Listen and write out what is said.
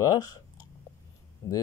Weg.